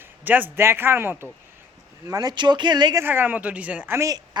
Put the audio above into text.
Just দেখার মতো, মানে চোখে লেগে থাকার মতো ডিজাইন। আমি